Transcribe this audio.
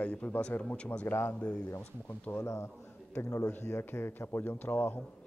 Ahí pues va a ser mucho más grande, digamos como con toda la tecnología que apoya un trabajo.